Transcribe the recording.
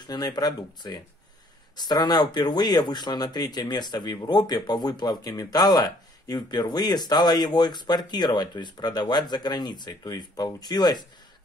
Продукции. Страна впервые вышла на третье место в Европе по выплавке металла и впервые стала его экспортировать, то есть продавать за границей. То есть получилось.